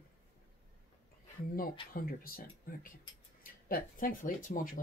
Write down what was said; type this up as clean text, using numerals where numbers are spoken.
Not 100%. Okay. But thankfully it's modular.